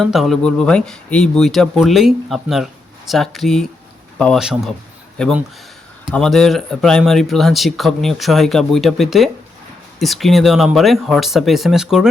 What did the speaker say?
তাহলে বলবো ভাই, এই বইটা পড়লেই আপনার চাকরি পাওয়া সম্ভব। এবং আমাদের প্রাইমারি প্রধান শিক্ষক নিয়োগ সহায়িকা বইটা পেতে স্ক্রিনে দেওয়া নাম্বারে হোয়াটসঅ্যাপে SMS করবেন।